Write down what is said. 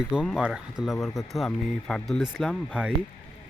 আলাইকুম আ রহমতুল্লাহ বরকত। আমি ফারদুল ইসলাম ভাই।